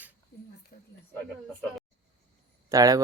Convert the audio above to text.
ತಳಗ.